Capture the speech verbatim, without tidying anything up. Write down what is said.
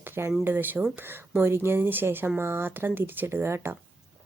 രണ്ട് വശവും മൊരിഞ്ഞതിന് ശേഷം മാത്രം തിരിച്ചിടുക കേട്ടോ.